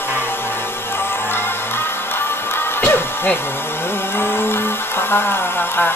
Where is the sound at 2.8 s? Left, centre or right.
Left.